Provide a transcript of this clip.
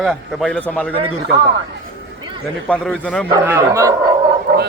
बघा, त्या बैलाचा मालक त्यांनी दूर केला, त्यांनी 15-20 जण मोडलेली. मग.